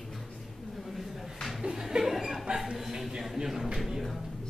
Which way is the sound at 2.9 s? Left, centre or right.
Centre.